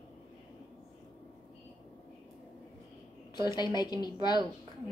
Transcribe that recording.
Plus they making me broke.